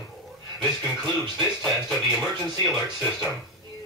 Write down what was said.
This concludes this test of the emergency alert system.